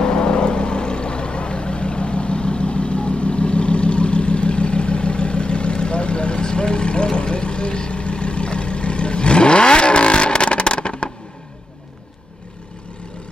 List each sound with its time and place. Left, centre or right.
0.0 s vehicle: left